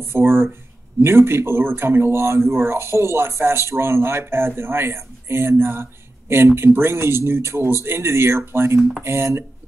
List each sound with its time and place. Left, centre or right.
0.0 s speech: right